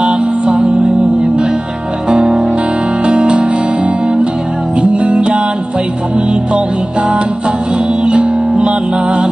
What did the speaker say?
ากฟัง วิญญาณไฟฝันต้องการฟังลึกมานาน